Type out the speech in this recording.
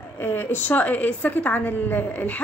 الساكت عن الحق.